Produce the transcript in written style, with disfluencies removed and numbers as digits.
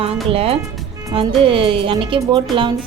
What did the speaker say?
வாங்கலை. வந்து அன்றைக்கே போட்லாம் வந்து.